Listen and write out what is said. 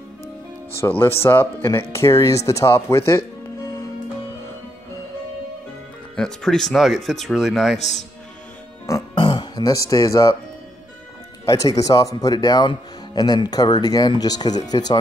So it lifts up and it carries the top with it. And it's pretty snug, it fits really nice. And this stays up. I take this off and put it down and then cover it again just because it fits on.